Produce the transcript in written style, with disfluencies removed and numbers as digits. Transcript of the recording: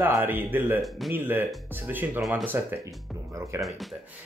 Del 1797, il numero chiaramente.